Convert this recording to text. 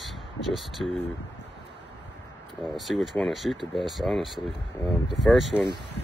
Just to see which one I shoot the best, honestly. The first one